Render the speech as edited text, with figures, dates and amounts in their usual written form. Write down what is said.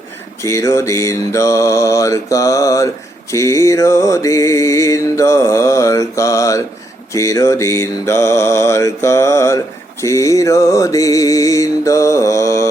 চিরদিন দরকার, চিরদিন দরকার, চিরদিন দরকার, চিরদিন দরকার।